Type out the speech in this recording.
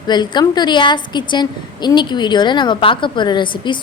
Welcome to Riyas kitchen. இன்றைக்கி வீடியோவில் நம்ம பார்க்க போகிற ரெசிபி.